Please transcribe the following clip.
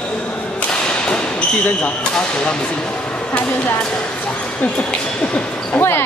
第三场阿德他们是，他就是阿德。不会啊。